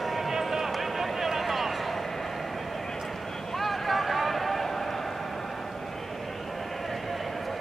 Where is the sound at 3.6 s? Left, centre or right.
Centre.